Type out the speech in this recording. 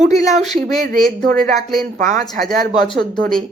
কুটিলাও শিবের রেত ধরে রাখলেন 5000 বছর ধরে।